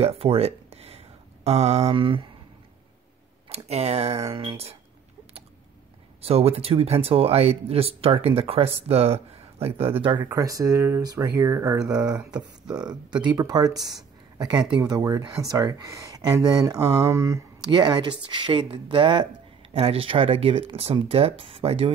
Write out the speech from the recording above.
For it. And so with the 2B pencil, I just darkened the crest, the darker crests right here, or the deeper parts. I can't think of the word. Sorry. And then yeah, and I just shaded that, and I just try to give it some depth by doing.